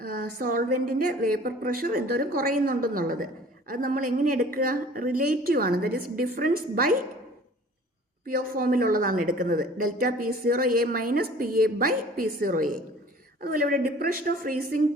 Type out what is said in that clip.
സോൾവെൻറ്റിന്റെ vapour pressure എന്തോരം കുറയുന്നുണ്ടെന്നുള്ളത്. അത് നമ്മൾ എങ്ങനെ എടുക്കുക? റിലേറ്റീവ് ആണ്. That is difference by pure ഫോമിലുള്ളതാണ് എടുക്കുന്നത്. Delta P0 A minus PA by P0 A. അതുപോലെ ഇവിടെ depression of freezing.